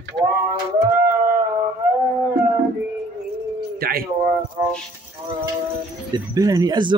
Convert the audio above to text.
تعي دباني أزرق.